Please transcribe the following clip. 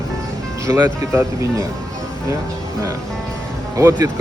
Жилетки татові ні. Ні? Не. От є така.